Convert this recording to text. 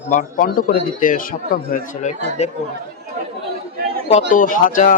পণ্ড করে দিতে সক্ষম হয়েছিল। এখানে দেখুন কত হাজার।